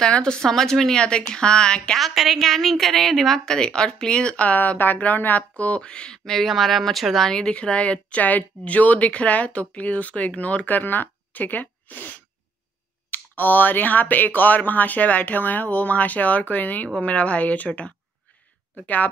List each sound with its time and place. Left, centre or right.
0.0 s a woman's voice: centre
2.0 s a woman's voice: centre; by 19.0 s left